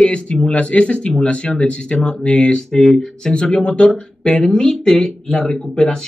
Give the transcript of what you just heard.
Esta estimulación del sistema sensoriomotor permite la recuperación.